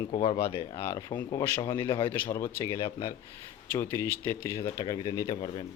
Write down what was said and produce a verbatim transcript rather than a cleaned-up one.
Cover বাদে। আর foam cover সহ নিলে হয়তো সর্বোচ্চ গেলে আপনার চৌত্রিশ তেত্রিশ হাজার টাকার ভিতরে নিতে পারবেন।